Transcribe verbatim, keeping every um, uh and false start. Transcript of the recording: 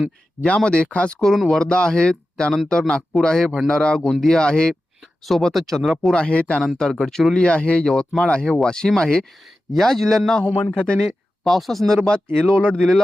यामध्ये खास करून वर्धा आहे, त्यानंतर नागपूर आहे, भंडारा, गोंदिया आहे, सोबतच चंद्रपूर आहे, त्यानंतर गडचिरोली आहे, यवतमाळ आहे, वाशिम आहे. या जिल्ह्यांना हवामान खात्याने पावसासंदर्भात येलो अलर्ट दिलेला.